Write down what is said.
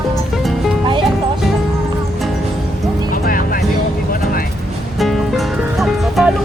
ไปอันโซ เอาใหม่เอาใหม่พี่โอ๊คพี่มดเอาใหม่ ลูก